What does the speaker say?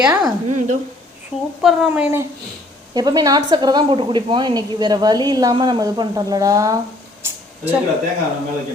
Super ராமையனே. எப்பவுமே நாட்டு சக்கரை தான் போட்டு குடிப்போம். இன்னைக்கு வேற வழி இல்லாமல் நம்ம இது பண்ணிட்டோம்லடா. தேங்காய் மேலே.